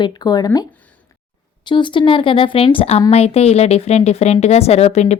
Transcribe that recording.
పెట్టుకోవడమే. చూస్తున్నారు కదా ఫ్రెండ్స్, అమ్మ అయితే ఇలా డిఫరెంట్ డిఫరెంట్గా సర్వపిండి.